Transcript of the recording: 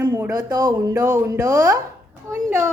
મૂળો તો ઊંડો ઊંડો ઊંડો.